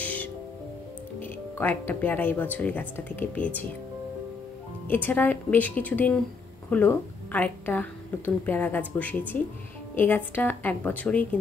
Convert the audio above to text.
কয়েকটা পেয়ারা এই বছর এই গাছটা থেকে পেয়েছি। এছাড়া বেশ কিছুদিন হলো আরেকটা নতুন পেয়ারা গাছ বসিয়েছি। এই গাছটা এক বছরেই কিন্তু।